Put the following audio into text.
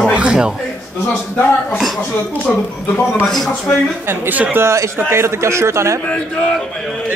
Geel. Dus als Kosso de bal er maar in gaat spelen. En is het oké dat ik jouw shirt aan heb?